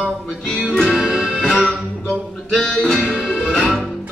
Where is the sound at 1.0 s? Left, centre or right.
Centre.